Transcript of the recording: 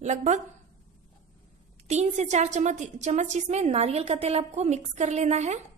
लगभग 3 से 4 चम्मच इसमें नारियल का तेल आपको मिक्स कर लेना है।